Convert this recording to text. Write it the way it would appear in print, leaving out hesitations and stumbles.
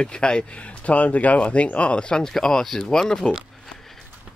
Okay, time to go, I think. Oh, the sun's... Oh, this is wonderful.